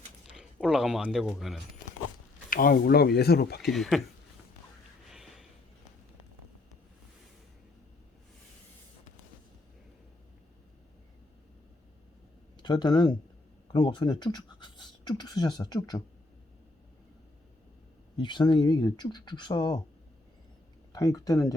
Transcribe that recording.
올라가면 안 되고 그거는. 아, 올라가면 예서로 바뀌니까. 저 때는 그런 거 없어. 그냥 쭉쭉 쭉쭉 쓰셨어. 쭉쭉. 이 선생님이 그냥 쭉쭉쭉 써. 당연히 그때는 이제.